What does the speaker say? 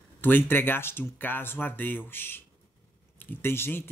Tu entregaste um caso a Deus. E tem gente